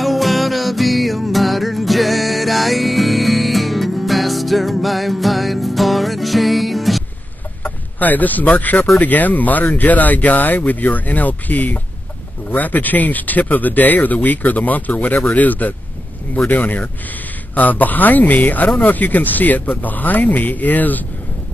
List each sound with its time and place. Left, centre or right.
0.0 s music: centre
7.6 s speech: left